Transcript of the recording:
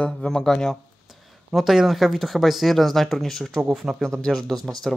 wymagania. No T1 Heavy to chyba jest jeden z najtrudniejszych czołgów na piątym tierze do zmasterowania.